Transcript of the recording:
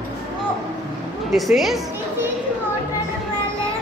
This is? This is watermelon.